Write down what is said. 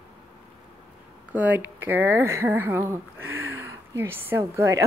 Good girl. You're so good.